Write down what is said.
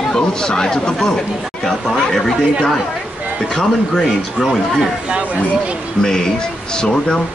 Both sides of the boat make up our everyday diet. The common grains growing here, wheat, maize, sorghum,